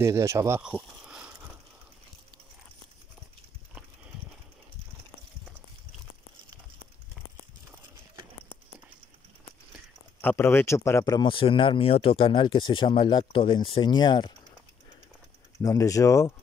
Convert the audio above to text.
Desde allá abajo. Aprovecho para promocionar mi otro canal que se llama El Acto de Enseñar, donde yo